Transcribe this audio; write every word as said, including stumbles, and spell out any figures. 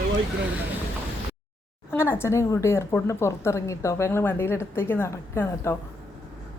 അങ്ങനെ അച്ഛനെയും കൂട്ടി എയർപോർട്ടിന് പുറത്തിറങ്ങിട്ടോ. അപ്പോൾ ഞങ്ങൾ വണ്ടിയിലെടുത്തേക്ക് നടക്കുകയാണ് കേട്ടോ.